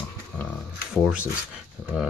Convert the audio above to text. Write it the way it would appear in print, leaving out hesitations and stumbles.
forces.